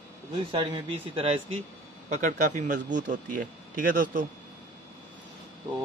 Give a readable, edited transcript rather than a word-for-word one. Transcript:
दूसरी साइड में भी इसी तरह इसकी पकड़ काफ़ी मजबूत होती है। ठीक है दोस्तों, तो।